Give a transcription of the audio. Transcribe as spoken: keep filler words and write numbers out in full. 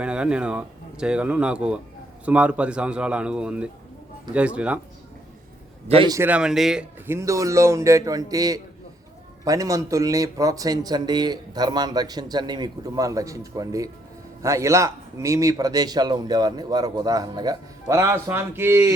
అయినా కానీ నేను చేయగలను. నాకు సుమారు పది సంవత్సరాల అనుభవం ఉంది. జై శ్రీరామ్. జై శ్రీరామ్ అండి. హిందువుల్లో ఉండేటువంటి పనిమంతుల్ని ప్రోత్సహించండి, ధర్మాన్ని రక్షించండి, మీ కుటుంబాన్ని రక్షించుకోండి. ఆ, ఇలా మీ మీ ప్రదేశాల్లో ఉండేవారిని వారు ఒక ఉదాహరణగా వరాహస్వామికి.